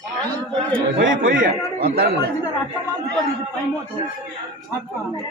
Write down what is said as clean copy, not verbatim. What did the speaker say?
పోయి పోయి.